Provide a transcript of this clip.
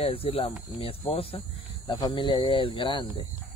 Decir, mi esposa, la familia de ella es grande.